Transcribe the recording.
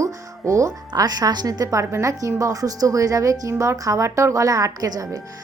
ও আর শ্বাস নিতে পারবে না, কিংবা অসুস্থ হয়ে যাবে, কিংবা ওর খাবারটা ওর গলায় আটকে যাবে।